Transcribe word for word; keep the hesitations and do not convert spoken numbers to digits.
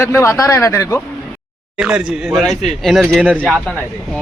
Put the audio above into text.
मैं बता रहा है ना तेरे को. Energy, energy, energy. आता नाही रे.